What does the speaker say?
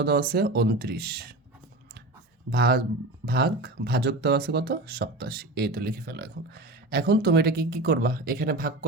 দেওয়া আছে 29, ভাগ ভাজক দেওয়া আছে কত? 87। এই তো লিখে ফেলো। এখন এখন তুমি এটাকে কি করবা? এখানে ভাগ।